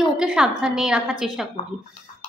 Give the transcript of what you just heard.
ওকে সাবধানে রাখার চেষ্টা করি।